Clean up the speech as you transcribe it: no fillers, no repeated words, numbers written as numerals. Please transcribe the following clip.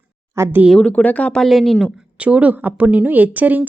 ఆ దేవుడు కూడా కాపాడలే నిన్ను. చూడు, అప్పుడు నిన్ను హెచ్చరించి.